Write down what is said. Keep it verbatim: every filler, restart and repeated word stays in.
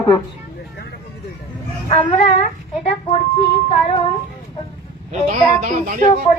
করছি? আমরা এটা করছি কারণ এটা বিশ্ব।